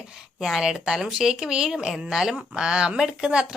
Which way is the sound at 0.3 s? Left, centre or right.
Centre.